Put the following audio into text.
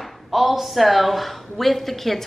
Also, with the kids'